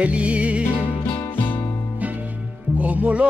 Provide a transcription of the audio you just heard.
Feliz como lo